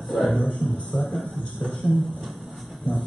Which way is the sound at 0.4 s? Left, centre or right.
Left.